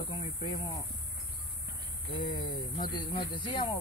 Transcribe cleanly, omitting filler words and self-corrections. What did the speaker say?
Con mi primo nos decíamos.